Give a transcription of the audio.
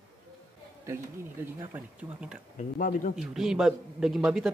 Daging ini, daging apa nih? Coba minta. Daging babi tuh. Ih, daging babi.